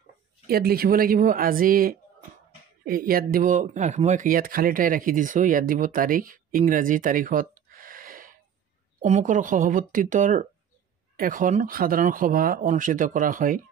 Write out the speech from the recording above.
ইয়াত লিখিব লাগিব আজি, ইয়াত দিব, মই ইয়াত খালী ঠাই ৰাখি দিছোঁ, ইয়াত দিব তাৰিখ, ইংৰাজী তাৰিখত অমুকৰ সভাপতিত্বৰ এখন সাধাৰণ সভা অনুষ্ঠিত কৰা হয়।